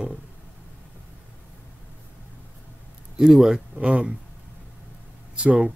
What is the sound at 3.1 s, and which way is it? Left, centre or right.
Speech, centre.